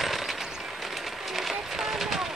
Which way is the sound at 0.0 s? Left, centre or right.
Centre.